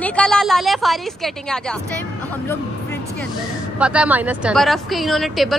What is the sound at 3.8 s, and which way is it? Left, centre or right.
A woman's voice, centre.